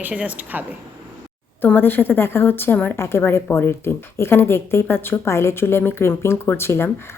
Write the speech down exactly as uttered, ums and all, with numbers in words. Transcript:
এসে জাস্ট খাবে। তোমাদের সাথে দেখা হচ্ছে আমার একেবারে পরের দিন। এখানে দেখতেই পাচ্ছ পায়েলের চুলে আমি ক্রিম্পিং করছিলাম।